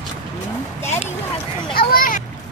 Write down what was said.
Daddy, you have to like.